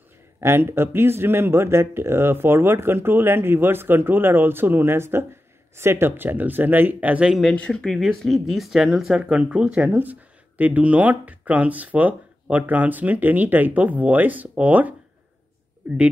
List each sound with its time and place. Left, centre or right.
0.4 s speech: right; by 7.3 s centre
7.7 s speech: centre
9.8 s speech: right